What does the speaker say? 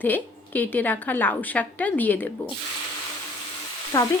কেটে রাখা লাউ শাকটা দিয়ে দেব। তবে।